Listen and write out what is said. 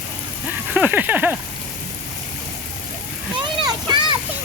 เฮ้ยหนูชอบที่